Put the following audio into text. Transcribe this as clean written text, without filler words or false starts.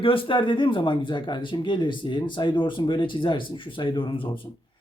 Göster dediğim zaman güzel kardeşim gelirsin, sayı doğrusunu böyle çizersin. Şu sayı doğrumuz olsun.